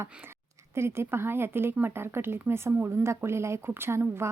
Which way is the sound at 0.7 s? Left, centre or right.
Right.